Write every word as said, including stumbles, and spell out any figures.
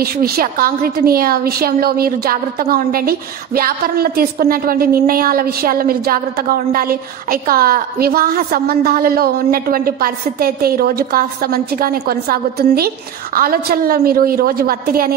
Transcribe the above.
విషయ కాంక్రీట్ విషయంలో మీరు జాగ్రత్తగా ఉండండి. వ్యాపారంలో తీసుకున్నటువంటి నిర్ణయాల విషయాల్లో మీరు జాగ్రత్తగా ఉండాలి. ఇక వివాహ సంబంధాలలో ఉన్నటువంటి పరిస్థితి అయితే ఈ రోజు కాస్త మంచిగానే కొనసాగుతుంది. ఆలోచనలో మీరు ఈ రోజు ఒత్తిడి అనే